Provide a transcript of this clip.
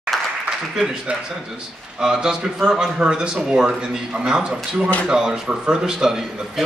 To finish that sentence, does confer on her this award in the amount of $200 for further study in the field.